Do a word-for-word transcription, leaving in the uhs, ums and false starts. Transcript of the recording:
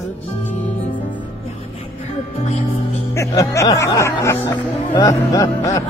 Y'all got Kirk playing for me.